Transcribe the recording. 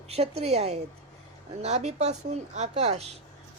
क्षत्रिय आहेत. नाभीपासून आकाश.